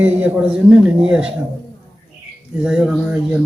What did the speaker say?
ইয়ে করার জন্য নিয়ে আসলাম। যাই হোক, আমরা ইয়ের।